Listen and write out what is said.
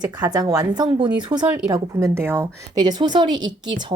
이제 가장 완성본이 소설이라고 보면 돼요. 근데 이제 소설이 있기